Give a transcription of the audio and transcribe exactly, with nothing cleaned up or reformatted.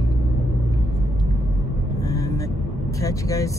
And I catch you guys.